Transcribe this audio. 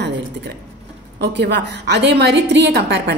அதை எடுத்துக்கிறேன். ஓகேவா? அதே மாதிரி 3யை கம்பேர்.